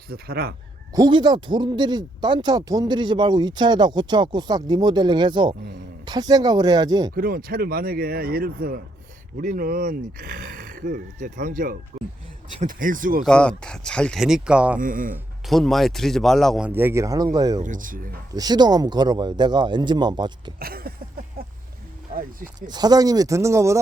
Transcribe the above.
타라. 거기다 돈 들이, 딴 차 돈 들이지 말고 이 차에다 고쳐갖고 싹 리모델링 해서 탈 생각을 해야지. 그러면 차를 만약에 예를 들어서 우리는 그 자동차 저 다닐 수가 없어. 그러니까 잘 되니까 돈 많이 들이지 말라고 한 얘기를 하는 거예요. 그렇지. 시동 한번 걸어봐요. 내가 엔진만 봐줄게. 아, 사장님이 듣는 거보다.